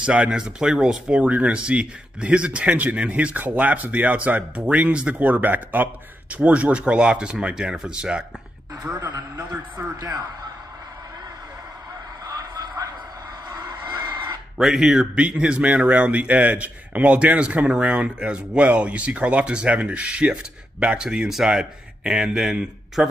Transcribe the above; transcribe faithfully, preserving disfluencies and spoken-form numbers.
Side, and as the play rolls forward, you're going to see his attention and his collapse of the outside brings the quarterback up towards George Karlaftis and Mike Danna for the sack. Convert on another third down. Right here, beating his man around the edge. And while Danna's coming around as well, you see Karlaftis having to shift back to the inside. And then Trevor